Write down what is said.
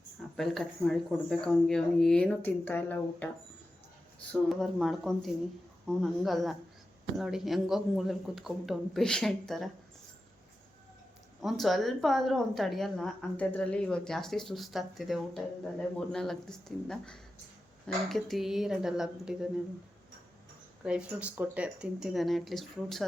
Apple cut ಮಾಡಿ ಕೊಡ್ಬೇಕು ಅವನಿಗೆ. ಅವ್ನು ಏನೂ ತಿಂತಾಯಿಲ್ಲ ಊಟ. ಸೊ ಅವರ್ ಮಾಡ್ಕೊತೀನಿ. ಅವ್ನು ಹಂಗಲ್ಲ ನೋಡಿ, ಹೆಂಗೋಗಿ ಮೂಲೆಯಲ್ಲಿ ಕೂತ್ಕೊಬಿಟ್ಟು ಅವ್ನು ಪೇಷಂಟ್ ಥರ. ಒಂದು ಸ್ವಲ್ಪ ಆದರೂ ಅವ್ನು ತಡೆಯಲ್ಲ. ಅಂಥದ್ರಲ್ಲಿ ಇವಾಗ ಜಾಸ್ತಿ ಸುಸ್ತಾಗ್ತಿದೆ ಊಟ ಇಲ್ದಲೆ 3-4 ದಿವಸದಿಂದ. ಅದಕ್ಕೆ ತೀರಾ ಡಲ್ ಆಗಿಬಿಟ್ಟಿದ್ದಾನೆ. ಡ್ರೈ ಫ್ರೂಟ್ಸ್ ಕೊಟ್ಟೆ, ತಿಂತಿದ್ದಾನೆ. At least fruits.